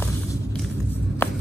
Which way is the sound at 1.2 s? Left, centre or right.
Centre.